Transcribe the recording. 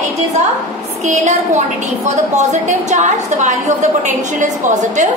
It is a scalar quantity. For the positive charge, the value of the potential is positive.